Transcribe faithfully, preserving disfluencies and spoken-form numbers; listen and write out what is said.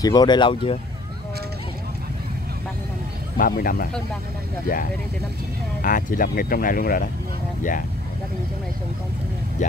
Chị vô đây lâu chưa? ba mươi năm. ba mươi năm rồi. Hơn ba mươi năm rồi. Dạ. Về đây từ năm chín hai. À, chị lập nghiệp trong này luôn rồi đó. Dạ. Dạ. Gia đình trong này, chồng con trong này. Dạ.